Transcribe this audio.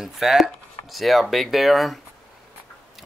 And fat. See how big they are?